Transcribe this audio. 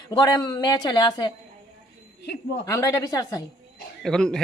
ঘরে মেয়ে ছেলে আছে। আমরা এটা বিচার চাই। এখন।